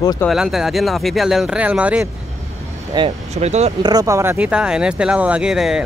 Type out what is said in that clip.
Justo delante de la tienda oficial del Real Madrid. Sobre todo ropa baratita en este lado de aquí de